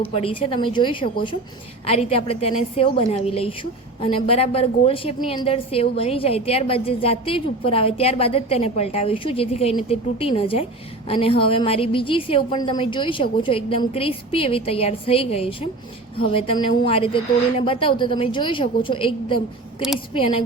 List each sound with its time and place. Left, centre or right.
0.1 s a woman's voice: left